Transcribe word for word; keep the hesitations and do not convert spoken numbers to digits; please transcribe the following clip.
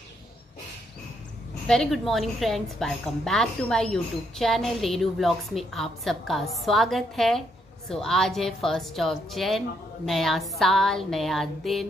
Very good morning friends, welcome back to my YouTube channel Renu vlogs में आप सबका स्वागत है। सो, आज है फर्स्ट ऑफ जैन, नया साल नया दिन।